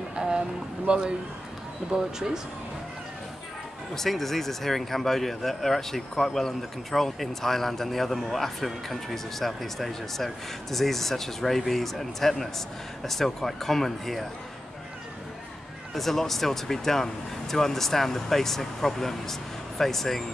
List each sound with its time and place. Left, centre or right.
0.1 s a sound: right
0.8 s a man's voice: right
1.9 s speech: centre
3.9 s speech: centre
15.9 s speech: centre